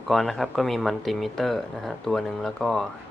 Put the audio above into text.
ก่อนนะครับก็มีมัลติมิเตอร์นะฮะตัวหนึ่งแล้วก็